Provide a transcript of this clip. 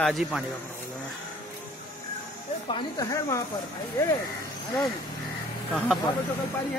आज ही पानी का प्रॉब्लम है। पानी तो है वहाँ पर भाई। आनंद कहाँ पर? तो कल पानी है।